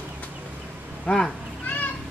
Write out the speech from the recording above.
Nah.